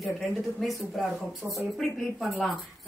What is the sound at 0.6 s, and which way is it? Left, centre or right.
Speech, centre.